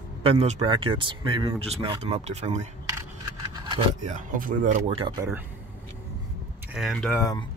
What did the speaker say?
Bend those brackets, maybe we'll just mount them up differently. But yeah, hopefully that'll work out better. And